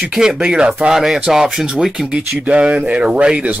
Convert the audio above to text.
You can't beat our finance options. We can get you done at a rate as